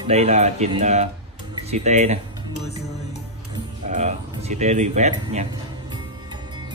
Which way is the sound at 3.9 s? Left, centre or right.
Right.